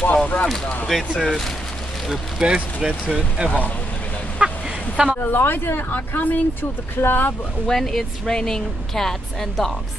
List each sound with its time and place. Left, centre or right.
0.1 s speech: left
0.9 s speech: centre
2.4 s speech: centre
3.4 s speech: left
4.4 s a sound: right
5.2 s speech: left
7.0 s speech: left
7.6 s speech: centre